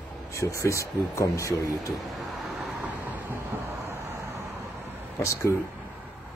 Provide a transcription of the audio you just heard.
Sur Facebook comme sur YouTube. Parce que